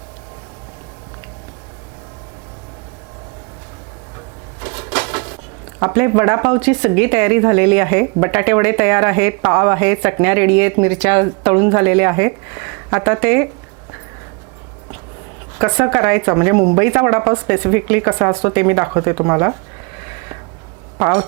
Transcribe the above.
आपले वडापावची सगळी तयारी झालेली आहे. बटाटे वडे तयार आहेत, पाव आहे, चटण्या रेडी आहेत, मिरच्या तळून झालेल्या आहेत. आता ते कसं करायचं, म्हणजे मुंबईचा वडापाव स्पेसिफिकली कसा असतो ते मी दाखवते तुम्हाला. पाव.